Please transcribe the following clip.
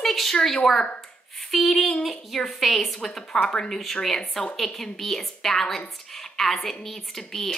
Make sure you're feeding your face with the proper nutrients so it can be as balanced as it needs to be.